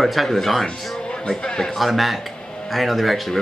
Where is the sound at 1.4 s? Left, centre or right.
Left.